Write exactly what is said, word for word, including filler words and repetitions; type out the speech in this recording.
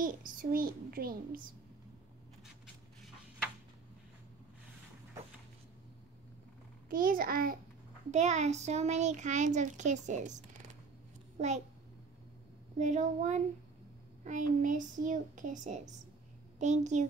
Sweet dreams. These are, there are so many kinds of kisses, like little one, I miss you kisses. Thank you.